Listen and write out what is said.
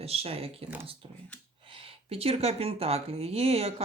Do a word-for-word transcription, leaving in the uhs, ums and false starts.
Ще які настрої? П'ятірка пентаклів. Є яка.